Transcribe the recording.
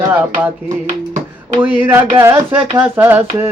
পাখি উইরা গেছে খাসা।